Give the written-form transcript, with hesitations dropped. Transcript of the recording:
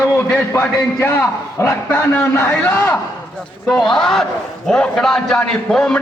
देशपांडेंच्या रक्तानं न्हायला, तो आज बोकडांच्या आणि कोंबड्या.